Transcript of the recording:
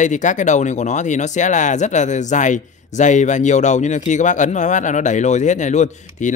Đây thì các cái đầu này của nó thì nó sẽ là rất là dài, dày và nhiều đầu, nhưng mà khi các bác ấn vào phát là nó đẩy lồi hết này luôn. Thì.